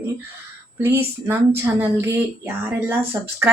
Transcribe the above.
Please ನಮ್ಮ ಚಾನಲ್ಗೆ ಯಾರೆಲ್ಲ ಸಬ್ಸ್ಕ್ರೈಬ್.